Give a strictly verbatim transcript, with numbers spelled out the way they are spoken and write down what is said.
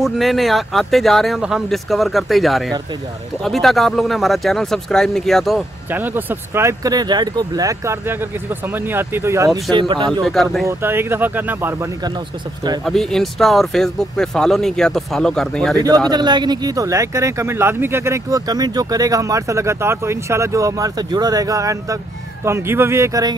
नए नए आते जा रहे हैं तो हम डिस्कवर करते ही जा रहे हैं करते जा रहे हैं। तो अभी तक आप लोगों ने हमारा चैनल सब्सक्राइब नहीं किया तो चैनल को सब्सक्राइब करें, रेड को ब्लैक कर दें अगर किसी को समझ नहीं आती तो यार नीचे बटन जो कर दें होता है, एक दफा करना, बार बार नहीं करना उसको सब्सक्राइब। तो अभी इंस्टा और फेसबुक पे फॉलो नहीं किया तो फॉलो कर दें यार। वीडियो अभी तक लाइक नहीं की तो लाइक करें, कमेंट लाजमी क्या करें, क्योंकि कमेंट जो करेगा हमारे साथ लगातार तो इंशाल्लाह जो हमारे साथ जुड़ा रहेगा एंड तक तो हम गिव अवे करेंगे।